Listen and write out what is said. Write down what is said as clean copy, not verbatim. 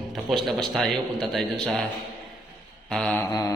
Tapos labas tayo, punta tayo dun sa